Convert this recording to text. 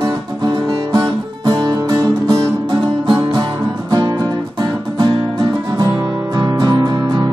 (no speech)